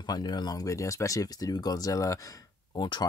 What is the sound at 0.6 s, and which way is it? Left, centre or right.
Speech, left.